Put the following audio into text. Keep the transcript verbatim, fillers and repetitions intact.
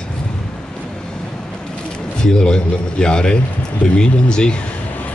Viele Jahre bemühen sich.